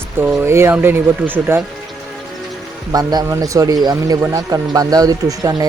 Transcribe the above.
তো এই রাউন্ডে নিব টু শুটার বান্দা, মানে সরি আমি নেবো না, কারণ বান্দা যদি টু শুটার নেয়।